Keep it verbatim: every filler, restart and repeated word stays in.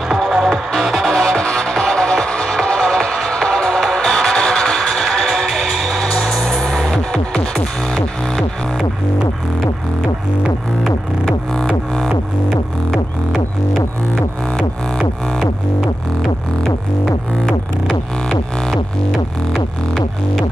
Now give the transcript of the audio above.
(no speech)